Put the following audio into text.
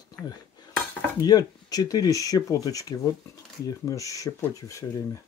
Я 4 щепоточки. Вот я щепотю все время.